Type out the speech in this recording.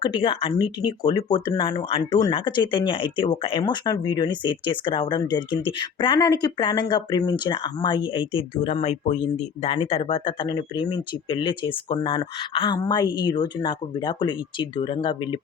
ఒక్కొక్కటిగా అన్నిటినీ కోల్పోతున్నాను అంటూ నాగచైతన్య అయితే ఒక ఎమోషనల్ వీడియోని షేర్ చేసుకురావడం జరిగింది. ప్రాణానికి ప్రాణంగా ప్రేమించిన అమ్మాయి అయితే దూరం అయిపోయింది. దాని తర్వాత తనని ప్రేమించి పెళ్లి చేసుకున్నాను. ఆ అమ్మాయి ఈ రోజు నాకు విడాకులు ఇచ్చి దూరంగా వెళ్ళి.